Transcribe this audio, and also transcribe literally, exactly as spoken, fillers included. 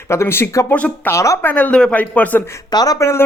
প্রাথমিক শিক্ষা পর্ষদ, তারা প্যানেল দেবে ফাইভ পার্সেন্ট, তারা প্যানেল দেবে।